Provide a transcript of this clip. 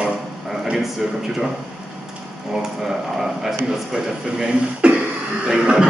against the computer. Well, I think that's quite a fun game played by.